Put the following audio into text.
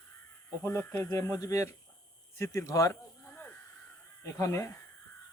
উপলক্ষে যে মুজিবের স্মৃতির ঘর এখানে।